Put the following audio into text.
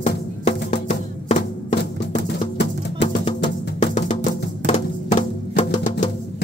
(no speech)